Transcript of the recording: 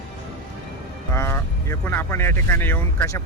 एकूण आपण या ठिकाणी येऊन कशा